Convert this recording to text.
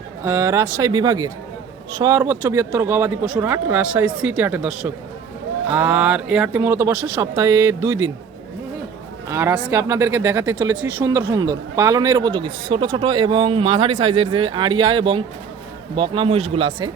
রাজশাহী বিভাগের সর্বোচ্চ বৃহত্তর গবাদি পশুর হাট রাজশাহী সিটি হাটে দর্শক। আর এই হাটটি মূলত বসে সপ্তাহে 2 দিন। আর আজকে আপনাদেরকে দেখাতে চলেছি সুন্দর সুন্দর পালনের উপযোগী ছোট ছোট এবং মাঝারি সাইজের যে আড়িয়া এবং বকনা মহিষগুলো আছে।